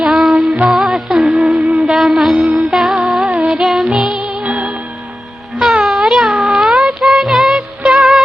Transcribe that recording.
വാസന്തമന്ദാരമേ, ആരാധനക്കായി.